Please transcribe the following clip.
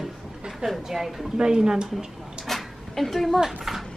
I bet you 900. In 3 months.